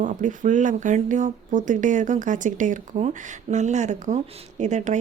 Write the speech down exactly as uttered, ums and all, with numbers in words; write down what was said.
அப்படி ஃபுல்லாக கண்டினியூவாக பூத்துக்கிட்டே இருக்கும், காய்ச்சிக்கிட்டே இருக்கும், நல்லாயிருக்கும். இதை ட்ரை.